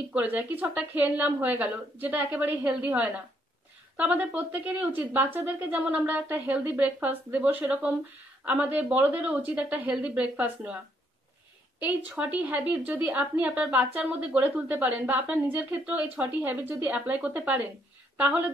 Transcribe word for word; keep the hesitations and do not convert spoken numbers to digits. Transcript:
করে যায়, কিছু একটা খেয়ে নিলাম হয়ে গেল, যেটা একেবারেই হেলদি হয় না। তো আমাদের প্রত্যেকেরই উচিত বাচ্চাদেরকে যেমন আমরা একটা হেলদি ব্রেকফাস্ট দেবো, সেরকম আমাদের বড়দেরও উচিত একটা হেলদি ব্রেকফাস্ট নেওয়া। এই ছটি হ্যাবিট যদি আপনি আপনার বাচ্চার মধ্যে গড়ে তুলতে পারেন বা আপনার নিজের ক্ষেত্রেও এই ছটি হ্যাবিট যদি অ্যাপ্লাই করতে পারেন, তাহলে।